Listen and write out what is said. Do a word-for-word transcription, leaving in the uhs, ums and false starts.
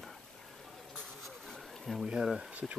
And we had a situation.